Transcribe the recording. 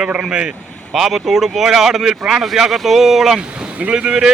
ഇടപെടണമേ. പാപത്തോട് പോരാടുന്നതിൽ പ്രാണത്യാഗത്തോളം നിങ്ങൾ ഇതുവരെ.